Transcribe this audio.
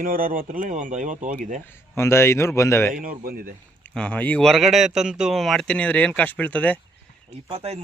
560ರಲ್ಲಿ ಒಂದು 50 ಹೋಗಿದೆ. ಒಂದು 500 ಬಂದವೆ. 500 ಬಂದಿದೆ. ಹಾಂ ಹಾಂ ಈಗ ಹೊರಗಡೆ ತಂದು ಮಾಡ್ತೀನಿ ಅಂದರೆ ಏನು ಕಾಸ್ಟ್ ಬೀಳ್ತದೆ? 25.